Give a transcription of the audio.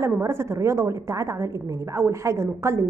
ممارسة الرياضة والابتعاد عن الادمان. يبقى أول حاجة نقلل.